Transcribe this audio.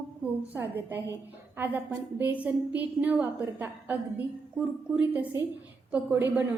खूप स्वागत आहे. आज आपण बेसन पीठ न वापरता अगदी कुरकुरीत असे पकोडे बनवणार.